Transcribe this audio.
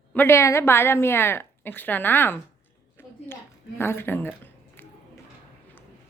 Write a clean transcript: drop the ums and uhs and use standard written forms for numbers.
But ಏನಂದರೆ ಬಾದಾಮಿ ಎಕ್ಸ್ಟ್ರಾನಾ? ಹಾಕ್ರಂಗೆ.